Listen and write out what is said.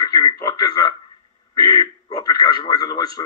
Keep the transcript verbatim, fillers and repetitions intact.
Atraktivnih poteza i opet kažem, moje zadovoljstvo.